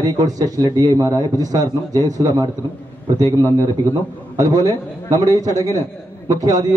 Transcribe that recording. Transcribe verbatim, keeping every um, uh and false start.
അരീക്കോട് സ്റ്റേഷനിലെ ഡി ഐമാരായ ബിജു സാറിനും ജയസുധ മാഡത്തിനും പ്രത്യേകം നന്ദി അർപ്പിക്കുന്നു. അതുപോലെ നമ്മുടെ ഈ ചടങ്ങിന് മുഖ്യാതിഥി.